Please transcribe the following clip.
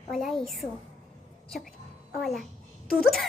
Olha isso. Deixa eu pegar. Olha, tudo.